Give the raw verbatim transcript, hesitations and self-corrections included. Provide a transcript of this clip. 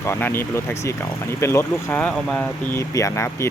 ก่อนหน้านี้เป็นรถแท็กซี่เก่า อันนี้เป็นรถลูกค้าเอามาตีเปลี่ยนนะครับตี